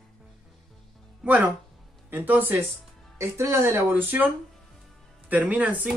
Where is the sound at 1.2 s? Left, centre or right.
Right.